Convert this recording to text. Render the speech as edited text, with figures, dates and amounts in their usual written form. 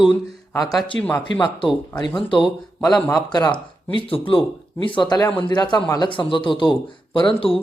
आकाशची माफी मागतो आणि म्हणतो, मला माफ करा, मी चुकलो. मी स्वतःला या मंदिराचा मालक समजत होतो, परंतु.